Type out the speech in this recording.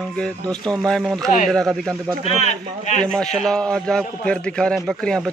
होंगे। दोस्तों, मैं मोहम्मद खलील डेरा गाज़ी खान से बात कर रहा हूँ। ये माशाल्लाह आज आपको फिर दिखा रहे हैं बकरियाँ।